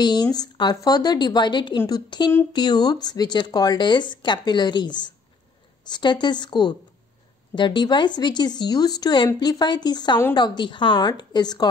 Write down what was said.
Veins are further divided into thin tubes which are called as capillaries. Stethoscope. The device which is used to amplify the sound of the heart is called